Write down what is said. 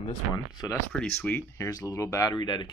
This one, so that's pretty sweet. Here's the little battery that it